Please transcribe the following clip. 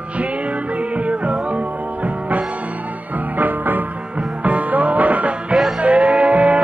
Jim the hero. Gonna get there.